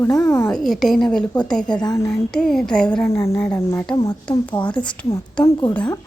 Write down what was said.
కూడా ఎటైనా వెళ్ళిపోతాయి కదా అని అంటే డ్రైవర్ అని అన్నాడు అనమాట. మొత్తం ఫారెస్ట్ మొత్తం కూడా.